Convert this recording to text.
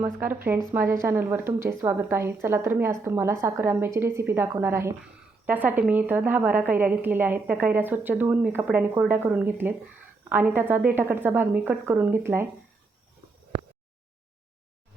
नमस्कार फ्रेंड्स, माझ्या चॅनलवर तुमचे स्वागत आहे. चला तर मी आज तुम्हाला साखर आंब्याची रेसिपी दाखवणार आहे. त्यासाठी मी इथं 10-12 कैऱ्या घेतलेल्या आहेत. त्या कैऱ्या स्वच्छ धुवून मी कपड्याने कोरड्या करून घेतलेत आणि त्याचा देठाकडचा भाग मी कट करून घेतला आहे.